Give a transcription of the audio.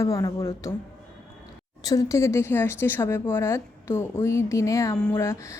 অনবরত। ছোট থেকে দেখে আসছি শবে বরাত। তো ওই দিনে আম্মুরা।